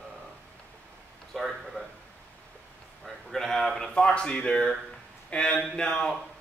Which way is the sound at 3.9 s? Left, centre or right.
Centre.